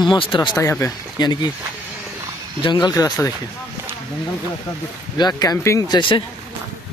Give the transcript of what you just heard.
मस्त रास्ता यहाँ पे, यानी कि जंगल का रास्ता देखिए, जंगल का रास्ता कैंपिंग जैसे।